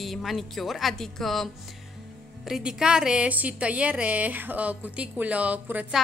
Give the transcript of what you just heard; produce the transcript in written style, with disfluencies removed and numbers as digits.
Manicure, adică ridicare și tăiere cuticulă, curățare.